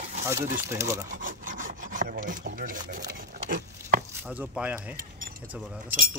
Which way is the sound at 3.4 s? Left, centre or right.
Right.